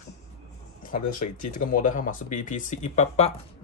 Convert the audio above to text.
它的水机这个 model 号码是 BPC 188。